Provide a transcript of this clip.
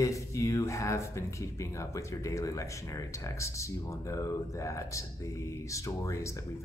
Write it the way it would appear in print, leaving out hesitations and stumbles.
If you have been keeping up with your daily lectionary texts, you will know that the stories that we've